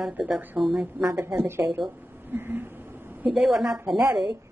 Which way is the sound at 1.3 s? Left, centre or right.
Right.